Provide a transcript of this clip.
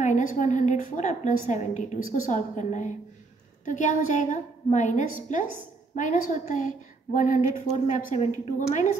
-104 और प्लस 72, इसको सॉल्व करना है। तो क्या हो जाएगा, minus plus minus होता है, 104 में आप 72 को माइनस।